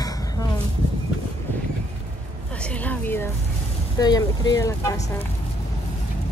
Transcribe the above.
Así es la vida. Pero ya me quiero ir a la casa.